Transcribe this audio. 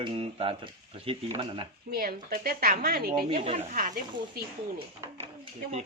งตามสถิติมันน่ะนะ เมียนแต่ตามมานี่ก็ยังพันผ่านได้ปูซีปูนี่ ยังบ่